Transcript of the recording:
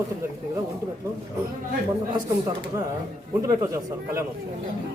జరుగుతుంది కదా ఒంటిమిట్టలో. మన రాష్ట్రం తరఫున ఒంటిమిట్టలో చేస్తారు కళ్యాణోత్సవం.